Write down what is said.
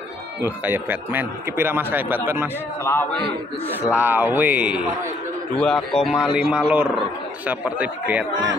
Kayak Batman. Ki pira, Mas, kayak Batman, Mas? Selawe. Selawe. 2,5 lur, seperti Batman.